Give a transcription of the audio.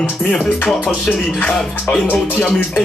Me and Fizz parked on Shelly Ave. In OT, I move.